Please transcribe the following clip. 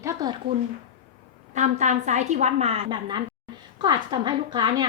ถ้าเกิดคุณ ทำตามไซส์ที่วัดมาแบบนั้น ก็อาจจะทำให้ลูกค้าเนี่ย